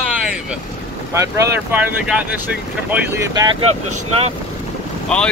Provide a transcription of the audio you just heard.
My brother finally got this thing completely back up to snuff. All